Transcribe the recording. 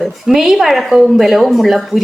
May വഴക്കവും ബലവുമുള്ള.